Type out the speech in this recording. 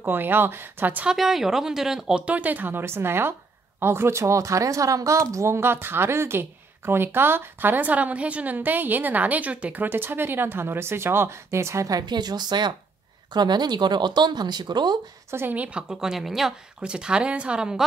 거예요. 자, 차별 여러분들은 어떨 때 단어를 쓰나요? 아, 그렇죠. 다른 사람과 무언가 다르게. 그러니까 다른 사람은 해주는데 얘는 안 해줄 때, 그럴 때 차별이란 단어를 쓰죠. 네, 잘 발표해 주셨어요. 그러면은 이거를 어떤 방식으로 선생님이 바꿀 거냐면요. 그렇지, 다른 사람과